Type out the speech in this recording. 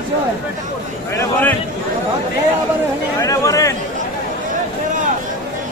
এটা বলেন।